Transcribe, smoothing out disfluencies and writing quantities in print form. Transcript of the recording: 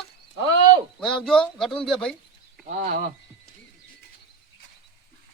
હો. ભાઈ આવજો ગટુન બે ભાઈ. હા હા.